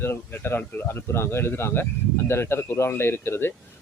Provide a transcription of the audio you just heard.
Letter அனுப்புகிறாங்க, எழுதுறாங்க. அந்த லெட்டர் குர்ஆனில் இருக்கிறது.